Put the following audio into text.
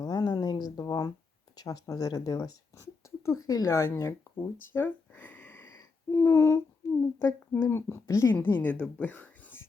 Олена на Х2 вчасно зарядилась. Тут ухиляння куча. Ну так не. Блін, і не добилась.